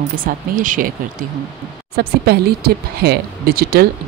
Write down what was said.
के साथ में ये शेयर करती हूँ। सबसे पहली टिप है डिजिटल।